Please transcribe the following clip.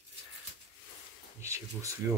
Niech cię Bóg.